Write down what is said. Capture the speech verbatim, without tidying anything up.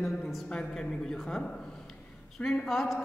Inspire Academy Gujar Khan. Student, आज।